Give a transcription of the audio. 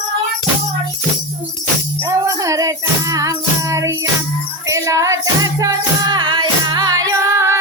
Cover Savariya, પેલા જશોદા આયો.